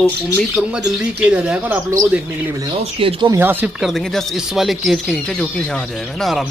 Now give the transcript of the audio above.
उम्मीद करूंगा जल्दी ही केज आ जाएगा और आप लोगों को देखने के लिए मिलेगा। उस केज को हम यहाँ शिफ्ट कर देंगे, जस्ट इस वाले केज के नीचे, जो कि यहाँ आ जाएगा ना आराम।